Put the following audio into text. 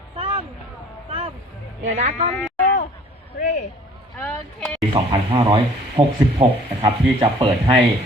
สามสามเดี๋ยวนะกล้อง two three โอเค 2566 นะครับที่จะเปิดให้